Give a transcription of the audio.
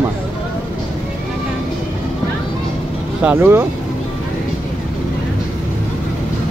Saludos.